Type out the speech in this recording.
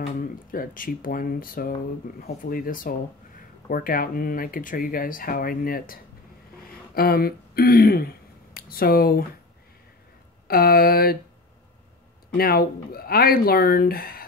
A cheap one, so hopefully this will work out and I can show you guys how I knit. Now I learned